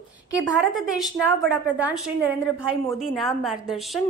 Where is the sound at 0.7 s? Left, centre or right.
Centre.